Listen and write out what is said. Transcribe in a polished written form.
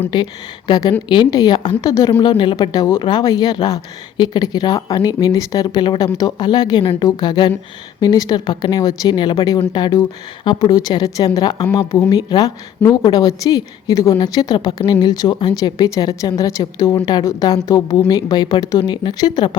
ఉంటే గగన్ ఏంటయ్యా అంత దూరంలో నిలబడ్డావు, రావయ్యా రా, ఇక్కడికి రా అని మినిస్టర్ పిలవడంతో అలాగేనంటూ గగన్ మినిస్టర్ పక్కనే వచ్చి నిలబడి ఉంటాడు. అప్పుడు శరత్చంద్ర అమ్మ భూమి రా, నువ్వు కూడా వచ్చి ఇదిగో నక్షత్ర పక్కనే నిల్చో అని చెప్పి శరత్చంద్ర చెప్తూ ఉంటాడు. దాంతో భూమి భయపడుతూనే నక్షత్ర.